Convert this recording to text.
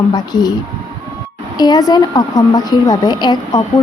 অসমবাসী। এয়া যেন অসমবাসীৰ বাবে এক।